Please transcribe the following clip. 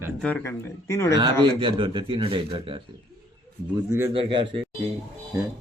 দরকার নেই, তিনোটাই থাকা লাগবে। আবেগ দেওয়ার দরকার, তিনটাই দরকার আছে, বুদ্ধির দরকার আছে, হ্যাঁ।